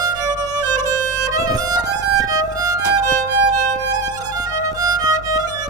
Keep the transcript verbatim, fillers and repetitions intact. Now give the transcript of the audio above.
(no speech)